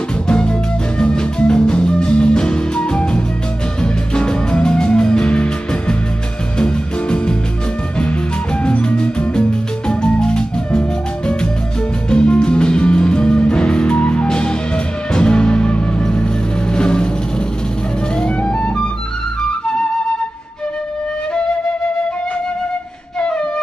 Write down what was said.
(no speech)